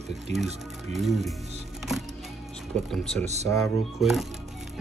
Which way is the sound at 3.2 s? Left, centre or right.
Centre.